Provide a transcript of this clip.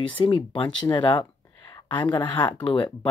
You see me bunching it up? I'm going to hot glue it.